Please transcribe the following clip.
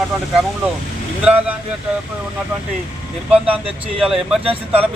క్రమంలో ఇందిరాగాంధీ ఉన్నటువంటి నిర్బంధాన్ని తెచ్చి ఇలా ఎమర్జెన్సీ.